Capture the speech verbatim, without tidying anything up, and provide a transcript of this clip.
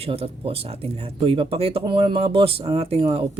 Shoutout po sa ating lahat. So ipapakita ko muna mga boss ang ating uh,